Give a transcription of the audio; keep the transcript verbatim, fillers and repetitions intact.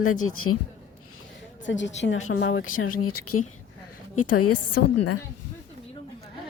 Dla dzieci. Co dzieci noszą małe księżniczki. I to jest cudne.